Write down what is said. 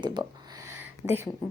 দেব। দেখুন।